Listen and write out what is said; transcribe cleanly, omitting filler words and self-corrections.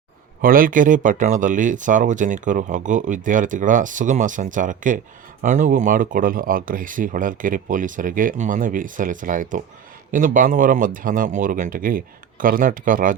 ಹೊಳಲ್ಕೆರೆ ಪಟ್ಟಣದಲ್ಲಿ ಸಾರ್ವಜನಿಕರು ಹಾಗೂ ವಿದ್ಯಾರ್ಥಿಗಳ ಸುಗಮ ಸಂಚಾರಕ್ಕೆ ಅನುವು ಮಾಡಿಕೊಡಲು ಆಗ್ರಹಿಸಿ ಹೊಳಲ್ಕೆರೆ ಪೊಲೀಸರಿಗೆ ಮನವಿ ಸಲ್ಲಿಸಲಾಯಿತು. ಇನ್ನು ಭಾನುವಾರ ಮಧ್ಯಾಹ್ನ 3 ಗಂಟೆಗೆ ಕರ್ನಾಟಕ ರಾಜ್ಯ.